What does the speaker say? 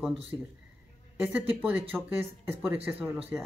Conducir. Este tipo de choques es por exceso de velocidad.